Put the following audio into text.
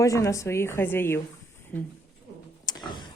На своїх хазяїв.